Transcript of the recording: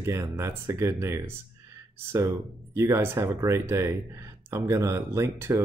Again, that's the good news. So you guys have a great day. I'm going to link to a